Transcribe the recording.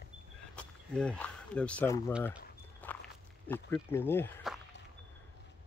Yeah, they have some equipment here.